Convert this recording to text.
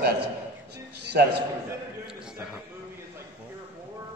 Satisfied.